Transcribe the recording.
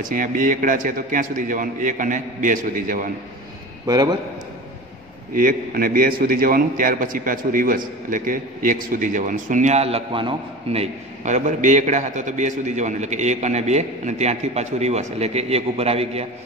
પછી અહીંયા બે એકડા છે તો ક્યાં સુધી જવાનું? 1 અને 2 સુધી જવાનું, બરાબર? 1 અને 2 સુધી જવાનું, ત્યાર પછી પાછું રિવર્સ એટલે કે 1 સુધી જવાનું, શૂન્ય લખવાનો નહીં, બરાબર? બે એકડા હતા તો 2 સુધી જવાનું, એટલે કે 1 અને 2, અને ત્યાંથી પાછું રિવર્સ એટલે કે 1 ઉપર આવી ગયા.